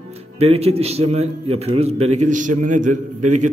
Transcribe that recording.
Bereket işlemi yapıyoruz. Bereket işlemi nedir? Bereket